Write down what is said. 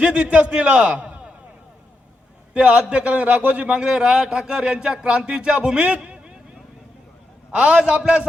इतिहास लिहिला ते आद्य राघोजी भांगरे, राया ठाकर यांच्या क्रांतीच्या भूमीत आज आपल्या.